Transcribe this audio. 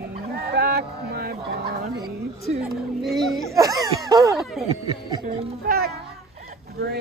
Back my Bonnie to me. Bring back.